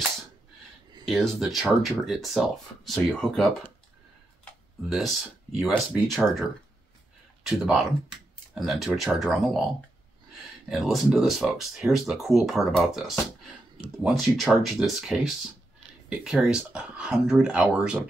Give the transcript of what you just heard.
Is the charger itself. So you hook up this USB charger to the bottom and then to a charger on the wall. And listen to this, folks. Here's the cool part about this. Once you charge this case, it carries 100 hours of